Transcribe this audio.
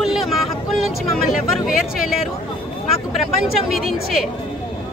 మా హక్కుల నుంచి మమ్మల్ని ఎవరు వేరు చేయలేరు. మాకు ప్రపంచం విధించే